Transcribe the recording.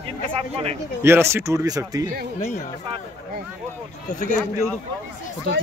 ये रस्सी टूट भी सकती है। नहीं यार।